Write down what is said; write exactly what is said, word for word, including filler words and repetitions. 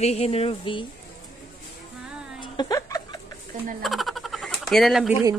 Bilhin, Ruby. Hi. Ito na lang. Yan na lang bilhin.